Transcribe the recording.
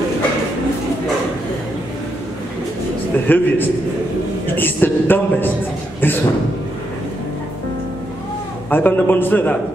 It's the heaviest. It is the dumbest. This one. I can demonstrate that.